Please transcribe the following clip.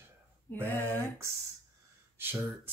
Bags, shirts.